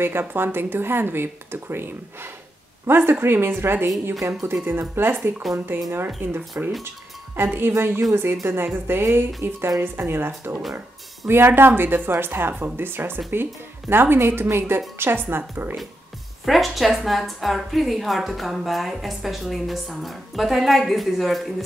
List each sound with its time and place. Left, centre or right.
0.0 s speech: right
4.2 s speech: right
4.6 s speech: right
16.4 s a woman's voice: centre